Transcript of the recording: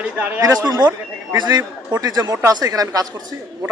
দিনাজপুর মোড়, বিজলি পট্টির যে মোড়টা আছে এখানে আমি কাজ করছি।